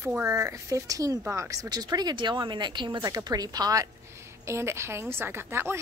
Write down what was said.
For 15 bucks, which is a pretty good deal. I mean, it came with like a pretty pot and it hangs, so I got that one.